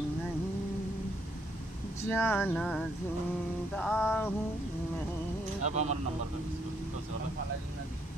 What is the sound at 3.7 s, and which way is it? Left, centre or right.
Music, centre.